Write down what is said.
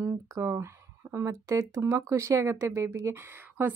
ಮತ್ತು ತುಂಬ ಖುಷಿಯಾಗುತ್ತೆ ಬೇಬಿಗೆ. ಹೊಸ.